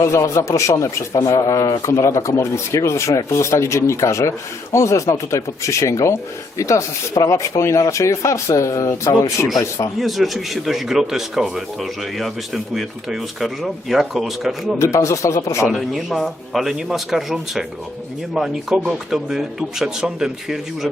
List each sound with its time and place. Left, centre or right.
0.0 s speech: left
10.0 s a man's voice: centre
14.8 s speech: left
15.7 s a man's voice: centre